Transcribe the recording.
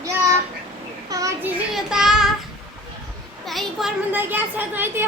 અમારા જીજુ હતા. તો અહીં પોરબંદર ગયા છે, તો અહીંથી.